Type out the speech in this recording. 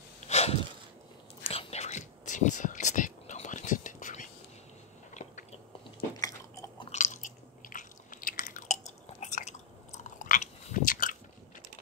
Gum never seems to stick, no pun intended for me.